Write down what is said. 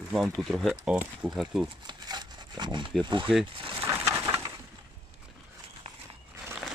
Już mam tu trochę, o, pucha tu. Tam mam dwie puchy.